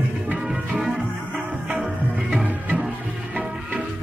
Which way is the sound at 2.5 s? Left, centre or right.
Right.